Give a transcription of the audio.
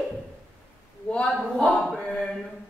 What happened?